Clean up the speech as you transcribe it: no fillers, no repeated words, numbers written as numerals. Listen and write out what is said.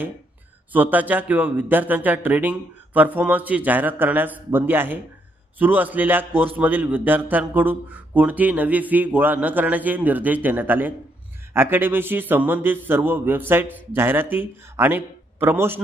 स्वतःच्या किंवा विद्यार्थ्यांच्या ट्रेडिंग परफॉर्मन्सची जाहिरात करण्यास बंदी आहे. सुरू असलेल्या कोर्समधील विद्यार्थ्यांकडून कोणतीही नवी फी गोळा न करण्याचे निर्देश देण्यात आले आहेत. अकॅडमीशी संबंधित सर्व वेबसाईट्स, जाहिराती आणि प्रमोशनल.